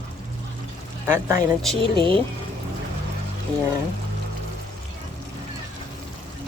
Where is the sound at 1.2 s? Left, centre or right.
Centre.